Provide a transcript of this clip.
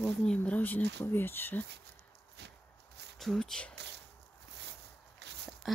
Dosłownie mroźne powietrze czuć.